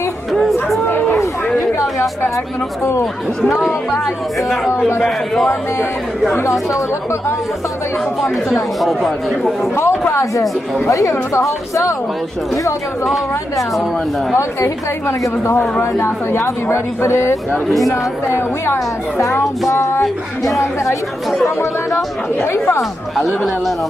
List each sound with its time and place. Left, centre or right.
0.3 s chatter: centre
0.8 s a sound: left
4.0 s speech: centre
4.6 s a woman's voice: left
5.0 s speech: centre
6.7 s a woman's voice: left
8.8 s speech: centre
9.8 s a woman's voice: left
10.9 s speech: left
13.1 s speech: centre
14.3 s a woman's voice: left
17.6 s speech: centre
18.3 s a woman's voice: left
21.4 s a woman's voice: left